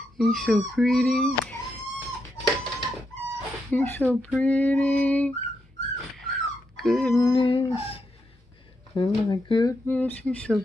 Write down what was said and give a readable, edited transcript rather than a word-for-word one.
He's so pretty. He's so pretty. Goodness. Oh my goodness, he's so